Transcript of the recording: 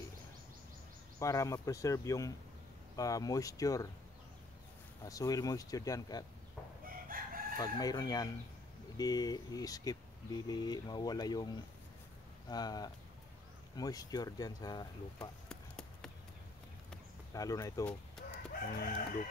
Para ma-preserve yung moisture, soil moisture dyan. Kaya pag mayroon yan, di i-skip, di mawala yung moisture dyan sa lupa. Lalo na ito, yung lupa.